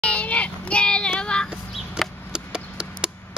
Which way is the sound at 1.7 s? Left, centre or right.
Centre.